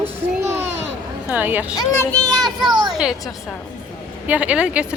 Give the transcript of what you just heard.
Hə, yaxşı. Xeyr, çox sağ ol. Yox, elə götür.